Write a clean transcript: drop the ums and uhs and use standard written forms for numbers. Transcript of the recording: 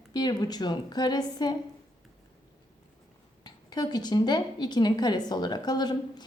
1,5'un karesi kök içinde 2'nin karesi olarak alırım.